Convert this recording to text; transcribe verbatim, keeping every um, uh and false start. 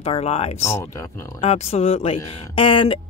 Our lives. Oh, definitely. Absolutely. Yeah. And